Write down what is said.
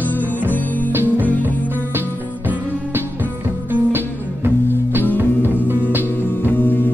(no speech)